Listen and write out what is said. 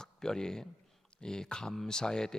특별히 이 감사에